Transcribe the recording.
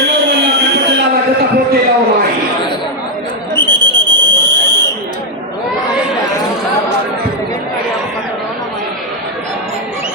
కడప జిల్లాల జత పోటీలో ఉన్నాయి.